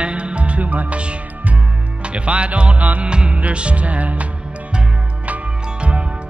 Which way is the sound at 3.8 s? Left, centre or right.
Right.